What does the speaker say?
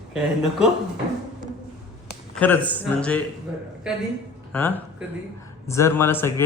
काय नको खरंच म्हणजे. बरं, कधी? हा. कधी? जर मला सगळे.